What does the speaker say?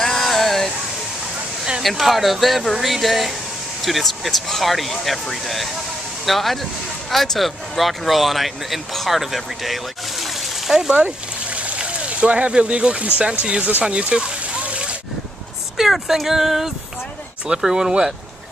And part of every day. Dude, it's party every day. No, I like to rock and roll all night and part of every day. Like, hey, buddy. Do I have your legal consent to use this on YouTube? Spirit fingers! Slippery when wet.